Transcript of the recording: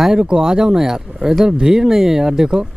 भाई रुको, आ जाओ ना यार, इधर भीड़ नहीं है यार। देखो।